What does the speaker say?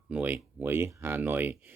หน่วยหวยฮานอย